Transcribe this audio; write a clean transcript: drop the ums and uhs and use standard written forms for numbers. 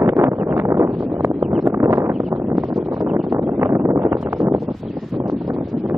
(no speech)